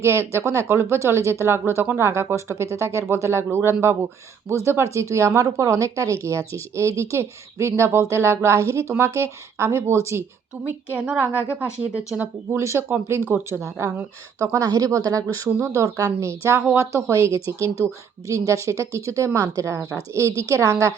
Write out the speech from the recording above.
যখন একলব্য চলে যেতে লাগলো তখন রাঙা কষ্ট পেতে থাকে আর বলতে লাগলো, উড়ানবাবু বুঝতে পারছি তুই আমার উপর অনেকটা রেগে আছিস। এইদিকে বৃন্দা বলতে লাগলো, আহিরি তোমাকে আমি বলছি তুমি কেন রাঙাকে ফাঁসিয়ে দিচ্ছ না, পুলিশে কমপ্লেন করছো না? তখন আহিরি বলতে লাগলো, শুনো দরকার নেই, যা হওয়ার তো হয়ে গেছে। কিন্তু বৃন্দার সেটা কিছুতে মানতে নারাজ। এইদিকে রাঙা।